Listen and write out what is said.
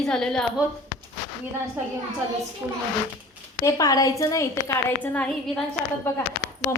झालेलो आहोत. विरांशला घेऊन चाललो स्कूलमध्ये. ते पाडायचं नाही, ते काढायचं नाही. विरांश हातात बघा.